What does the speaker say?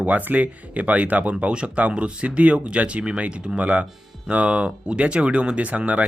वाचले. हे पहा, इथं आपण पाहू शकता अमृत सिद्धियोग, ज्याची मी माहिती तुम्हाला उद्याच्या व्हिडिओमध्ये सांगणार आहे.